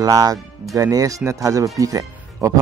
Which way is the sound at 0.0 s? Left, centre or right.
Right.